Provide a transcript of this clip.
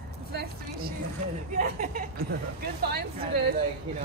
It's nice to meet you. Yeah. Good finds today.